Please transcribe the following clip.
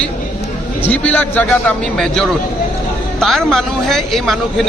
যিবিলাক জেগাত আমি মেজৰিটি, তাৰ মানুহে এই মানুহখিনি।